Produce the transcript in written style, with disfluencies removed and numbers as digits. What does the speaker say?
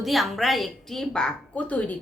যদি আমরা একটি বাক্য তৈরি।